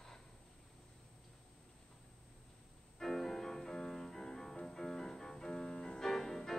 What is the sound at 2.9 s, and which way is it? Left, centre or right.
Music, centre.